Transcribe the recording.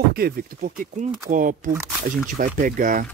Por quê, Victor? Porque com um copo a gente vai pegar.